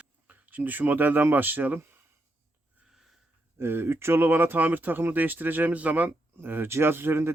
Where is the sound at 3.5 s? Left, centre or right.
Right.